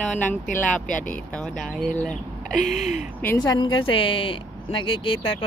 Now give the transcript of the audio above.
Ng tilapia dito dahil minsan kasi nakikita ko.